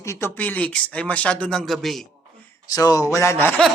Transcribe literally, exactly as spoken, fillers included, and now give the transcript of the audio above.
Tito Felix ay masyado ng gabi. So, wala na.